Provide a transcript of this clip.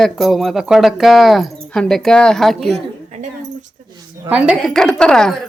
ಮತ್ತ ಕೊಡಕ್ಕ ಹಂಡೆಕ ಹಾಕಿ ಹಂಡೆಕ ಕಟ್ತಾರ.